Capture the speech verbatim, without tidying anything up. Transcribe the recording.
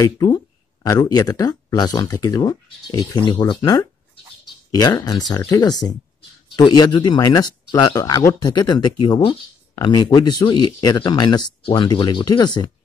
Two আৰু ইয়াত এটা প্লাছ ওৱান থাকি যাব। এইখিনি হ'ল আপোনাৰ ইয়াৰ এনচাৰ, ঠিক আছে? তো ইয়াত যদি মাইনাছ আগত থাকে, তেন্তে কি হ'ব? আমি কৈ দিছোঁ, ইয়াত এটা মাইনাছ ওৱান দিব লাগিব, ঠিক আছে?